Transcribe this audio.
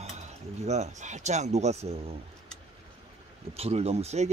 여기가 살짝 녹았어요. 불을 너무 세게.